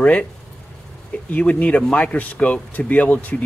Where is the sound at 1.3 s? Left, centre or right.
Left.